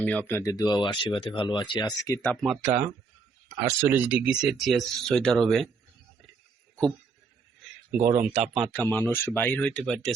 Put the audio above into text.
আমি আপনাদের দোয়া ও আশীর্বাদে ভালো আছি। আজকে তাপমাত্রা 48 ডিগ্রি সেলসিয়াস সৌদি আরবে। খুব গরম তাপমাত্রা, মানুষ বাইর হইতে পারতেছে।